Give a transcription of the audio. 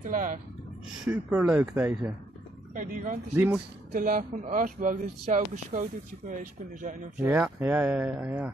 Te laag. Super leuk deze. Kijk, die rand is iets te laag van de asbak, dus het zou ook een schoteltje geweest kunnen zijn of zo. Ja.